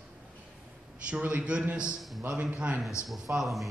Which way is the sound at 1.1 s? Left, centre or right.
Right.